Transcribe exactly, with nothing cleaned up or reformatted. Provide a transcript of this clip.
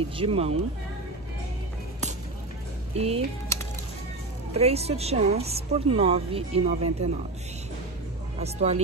De mão. E três sutiãs por nove e noventa e nove. As toalhinhas.